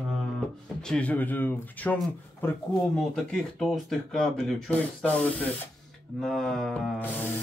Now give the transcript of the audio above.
Чи в чому прикол, мол, таких товстих кабелів, чого їх ставити на